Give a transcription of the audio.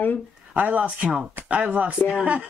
I lost count. I lost. Yeah.